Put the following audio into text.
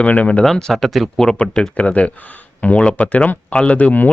வேண்டும் என்றுதான் சட்டத்தில் கூறப்பட்டிருக்கிறது. மூலப்பத்திரம் அல்லது மூல